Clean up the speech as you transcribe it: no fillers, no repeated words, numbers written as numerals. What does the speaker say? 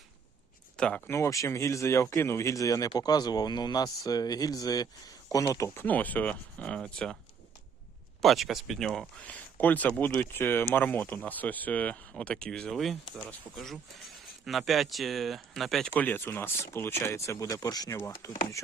Так, ну, в общем, гільзи я вкинув, гільзи я не показував. Ну, у нас гільзи Конотоп. Ну, ось ця пачка з-під нього. Кольця будуть Мармот у нас. Ось отакі взяли. Зараз покажу. На 5 колець у нас, виходить, буде поршньова. Тут нічого.